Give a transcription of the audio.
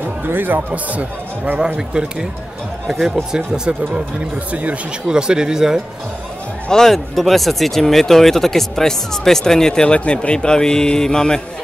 Druhý zápas v barvách Viktorky. Jaký je pocit? Zase to bylo v jiném prostředí trošičku, zase divize. Ale dobre sa cítim, je to také spestrenie tej letnej prípravy, máme